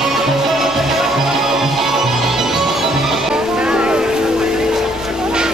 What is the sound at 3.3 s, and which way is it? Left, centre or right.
Music, right.